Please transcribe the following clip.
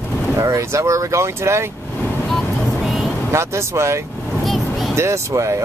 All right, is that where we're going today? Not this way. Not this way. This way. This way.